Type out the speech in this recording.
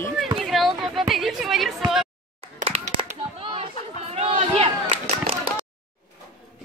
Играла 2 года и ничего не помню.